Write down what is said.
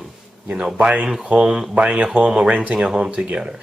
You know, buying a home or renting a home together.